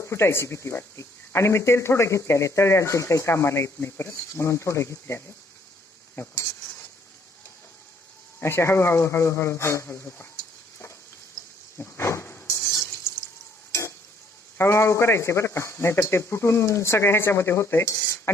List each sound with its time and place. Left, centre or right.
0.1 s speech: left
8.4 s speech: left
11.8 s water: left
14.6 s speech: left